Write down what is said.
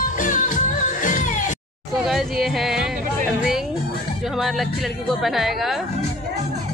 तो गाइस ये है रिंग जो हमारे लक्की लड़की को पहनाएगा।